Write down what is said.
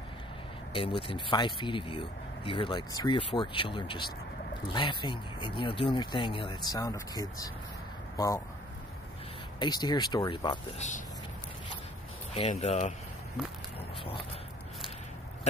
And within 5 feet of you, you hear like 3 or 4 children just laughing and, you know, doing their thing, you know, that sound of kids. Well, I used to hear stories about this. And,